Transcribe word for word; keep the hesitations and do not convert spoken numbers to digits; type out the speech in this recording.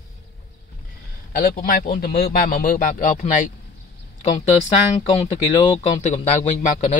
ឥឡូវពុកម៉ែបងប្អូនទៅមើលបាទមកមើលបាទដល់ផ្នែកកុងទ័រសាំងកុងទ័រគីឡូកុងទ័រកម្ដៅវិញបាទក៏នៅ។